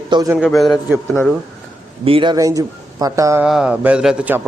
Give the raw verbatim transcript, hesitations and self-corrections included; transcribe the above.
థౌసండ్గా బెదర్ అయితే చెప్తున్నారు. Breeder range పట్టా బెదర్ అయితే చెప్పడం.